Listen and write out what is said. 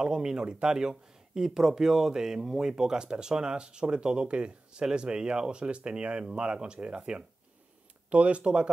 Algo minoritario y propio de muy pocas personas, sobre todo que se les veía o se les tenía en mala consideración. Todo esto va